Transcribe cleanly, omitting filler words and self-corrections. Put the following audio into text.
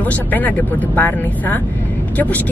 Ακριβώς απέναντι από την Πάρνηθα και όπως και